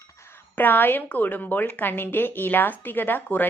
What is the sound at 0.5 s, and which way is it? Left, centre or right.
A woman's voice, left.